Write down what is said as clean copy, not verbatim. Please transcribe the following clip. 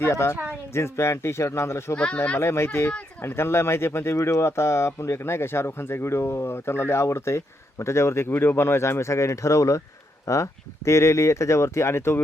आता jeans pant T shirt नांदाला शोभत नाही, मलाही माहिती आहे आणि त्यांनाही माहिती आहे. पण ते व्हिडिओ आता आपण एक नाही का शाहरुख खानचा एक व्हिडिओ त्यांना लय आवडतंय, मग त्याच्यावरती एक व्हिडिओ बनवायचा आम्ही सगळ्यांनी ठरवलं. हां, ते रेली त्याच्यावरती आणि तो.